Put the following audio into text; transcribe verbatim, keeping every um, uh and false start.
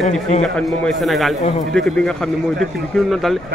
Ci fii nga xam ne moom mooy Sénégal, di dëkk bi nga xam ne mooy dëkk bi gënoon a dal.